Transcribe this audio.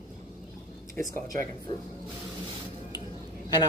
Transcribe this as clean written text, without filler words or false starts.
It's called dragon fruit. And I